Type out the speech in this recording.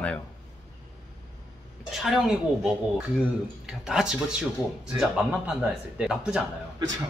않아요. 촬영이고 뭐고 그냥 다 집어치우고 진짜 맛만 판단했을 때 나쁘지 않아요. 그렇죠.